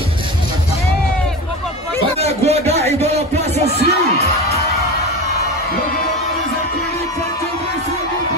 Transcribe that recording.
La Guada est dans la place aussi. Le gouvernement des alcooliques, faites du bruit, s'il vous plaît.